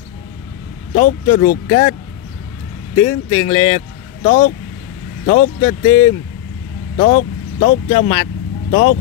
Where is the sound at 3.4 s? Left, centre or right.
Centre.